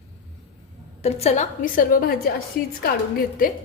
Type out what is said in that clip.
तर चला, मी सर्व भाजी अशीच काढून घेते.